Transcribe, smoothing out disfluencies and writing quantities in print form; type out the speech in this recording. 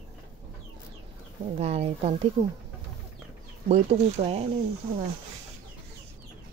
Gà này toàn thích bới tung tóe lên xong là.